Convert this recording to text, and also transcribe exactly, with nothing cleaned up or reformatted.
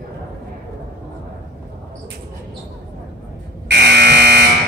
(no speech)